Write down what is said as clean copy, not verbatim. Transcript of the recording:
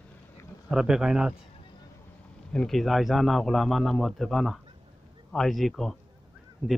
रब कायनात इनकी जायज़ाना ग़ुलामाना मुअद्दबाना आजिज़ी को।